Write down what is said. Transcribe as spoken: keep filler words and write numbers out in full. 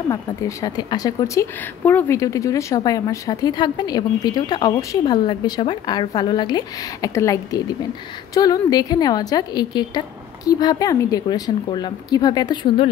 আপনাদের সাথে। আশা করছি পুরো ভিডিওটি জুড়ে সবাই আমার সাথেই থাকবেন এবং ভিডিওটা অবশ্যই ভালো লাগবে সবার, আর ভালো লাগলে একটা লাইক দিয়ে দিবেন। চলুন দেখে নেওয়া যাক এই কেকটা কিভাবে আমি ডেকোরেশন করলাম, কিভাবে এত সুন্দর।